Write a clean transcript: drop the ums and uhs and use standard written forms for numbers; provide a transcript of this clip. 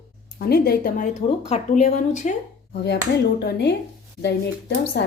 અને દહીં તમારે થોડું ખાટું લેવાનું છે. હવે આપણે લોટ અને દહીંને એકદમ સારી